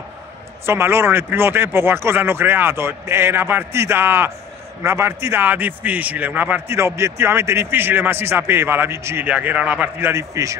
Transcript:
Insomma, loro nel primo tempo qualcosa hanno creato. È una partita difficile, una partita obiettivamente difficile, ma si sapeva alla vigilia che era una partita difficile.